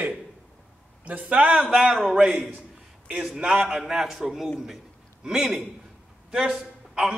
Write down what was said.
The side lateral raise is not a natural movement, meaning there's